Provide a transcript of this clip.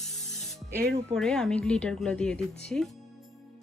এর উপরে আমি গ্লিটারগুলো দিয়ে দিচ্ছি।